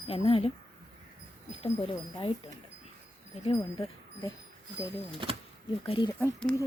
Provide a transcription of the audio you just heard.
എന്നാലും ഇഷ്ടം പോലെ ഉണ്ടായിട്ടുണ്ട്. ഇതിലുമുണ്ട്, ഇതിലുമുണ്ട്. അയ്യോ, കരിയില.